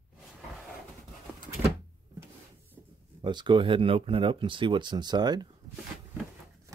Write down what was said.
Let's go ahead and open it up and see what's inside.